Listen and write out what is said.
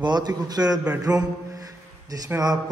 बहुत ही खूबसूरत बेडरूम जिसमें आपको।